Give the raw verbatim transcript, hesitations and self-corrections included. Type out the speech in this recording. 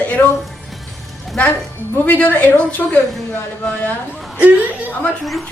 Erol, ben bu videoda Erol'u çok övdüm galiba ya. Ama çocuk.